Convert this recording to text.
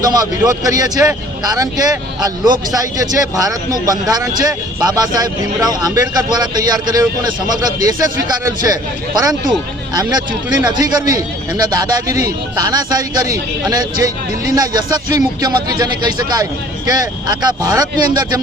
વિરોધ કરીએ છીએ, કારણ કે આ લોકશાહી જે છે, ભારતનું બંધારણ છે, બાબા સાહેબ ભીમરાવ આંબેડકર દ્વારા તૈયાર કરેલું હતું અને સમગ્ર દેશે સ્વીકારેલું છે. પરંતુ એમને ચૂંટણી નથી કરવી, એમને દાદાગીરી, તાનાશાહી કરી અને જે દિલ્હીના યશસ્વી મુખ્યમંત્રી જેને કહી શકાય કે આખા ભારતની અંદર જેમને